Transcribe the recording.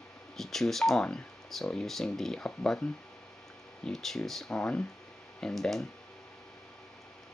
You choose on. So using the up button, you choose on, and then